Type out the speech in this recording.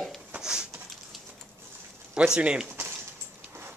What's your name?